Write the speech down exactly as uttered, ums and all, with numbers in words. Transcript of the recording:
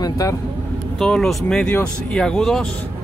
Aumentar todos los medios y agudos.